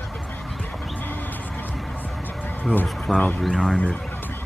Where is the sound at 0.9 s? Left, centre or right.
Left.